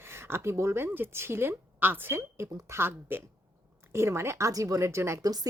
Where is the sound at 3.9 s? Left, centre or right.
Right.